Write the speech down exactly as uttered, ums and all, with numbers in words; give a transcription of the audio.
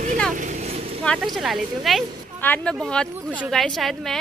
वहाँ तक चला लेती हूँ गाइस। आज मैं बहुत खुश हूँ गाइस, शायद मैं।